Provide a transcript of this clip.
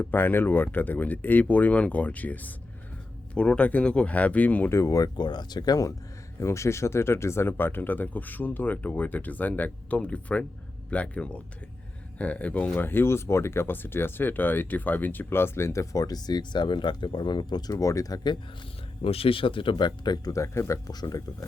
Panel ওয়ার্কটা দেখবেন যে এই পরিমাণ গর্জিয়াস, পুরোটা কিন্তু খুব হ্যাভি মুডে ওয়ার্ক করা আছে, কেমন। এবং সেই সাথে এটা ডিজাইনের প্যাটার্নটা দেখেন, খুব সুন্দর একটা ওয়েতের ডিজাইন, একদম ডিফারেন্ট ব্ল্যাকের মধ্যে। হ্যাঁ, এবং huge body capacity আছে। এটা 85 ইঞ্চি প্লাস, লেন্থে 46-7 রাখতে পারবেন, প্রচুর বডি থাকে। এবং সেই সাথে এটা ব্যাকটা একটু দেখায়, ব্যাক পোর্শনটা একটু দেখায়।